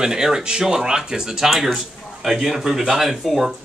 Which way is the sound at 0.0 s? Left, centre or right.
Centre.